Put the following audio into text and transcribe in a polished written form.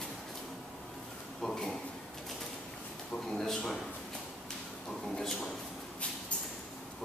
Hooking, hooking this way, hooking this way.